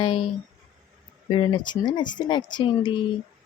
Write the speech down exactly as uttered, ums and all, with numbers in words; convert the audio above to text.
Video నచ్చిందా? నచ్చితే like చేయండి.